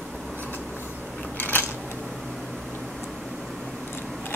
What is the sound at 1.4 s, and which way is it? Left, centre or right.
Scissors, left.